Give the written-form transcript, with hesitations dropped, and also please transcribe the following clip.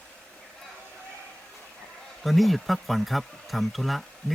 ตอนนี้หยุดพักผ่อนครับทำธุระนิด